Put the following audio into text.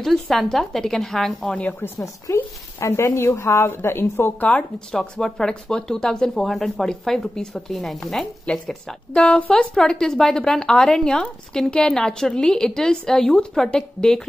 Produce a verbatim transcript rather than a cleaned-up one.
Little Santa that you can hang on your Christmas tree. And then you have the info card which talks about products worth two thousand four hundred forty-five rupees for three ninety-nine. Let's get started. The first product is by the brand Aaranyaa Skincare Naturally. It is a Youth Protect Day Cream.